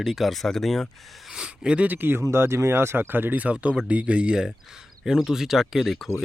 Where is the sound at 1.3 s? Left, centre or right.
Centre.